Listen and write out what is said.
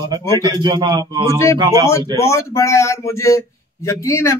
होगा। जो है ना मुझे बहुत बहुत बड़ा यार, मुझे यकीन है।